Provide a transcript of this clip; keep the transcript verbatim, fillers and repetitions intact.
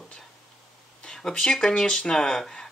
Вообще, конечно,